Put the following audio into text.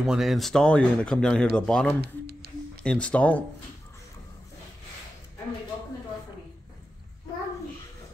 You want to install, you're going to come down here to the bottom, install. Emily, open the door for me. Mommy.